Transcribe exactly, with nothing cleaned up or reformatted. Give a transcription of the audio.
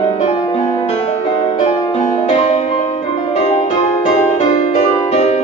(no speech)